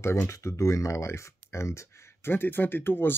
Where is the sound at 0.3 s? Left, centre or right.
Left.